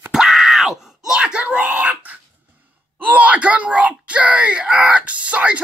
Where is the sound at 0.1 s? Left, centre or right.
Centre; by 2.1 s right.